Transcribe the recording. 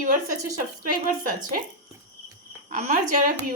Viewers আছে, subscribers আছে, আমার যারা।